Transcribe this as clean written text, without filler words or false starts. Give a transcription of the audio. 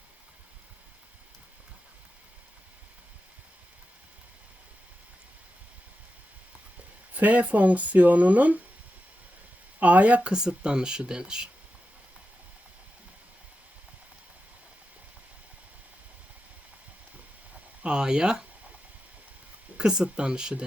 F fonksiyonunun A'ya kısıtlanışı denir. A'ya kısıtlanışı denir.